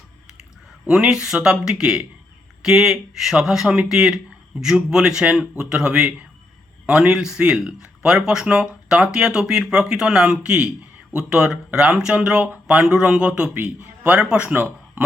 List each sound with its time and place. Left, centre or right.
0.9 s a man's voice: centre